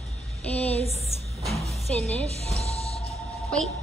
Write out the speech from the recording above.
Is finished. Wait.